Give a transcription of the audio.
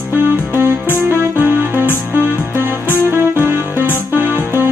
(no speech)